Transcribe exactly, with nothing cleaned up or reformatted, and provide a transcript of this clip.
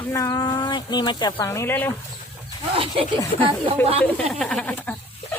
น้อย นี่มาจับฝั่งนี้เร็ว ระวัง